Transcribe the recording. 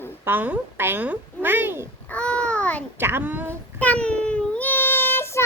ป๋องแป๋งไม่ อ้อน จำ จำแง่ส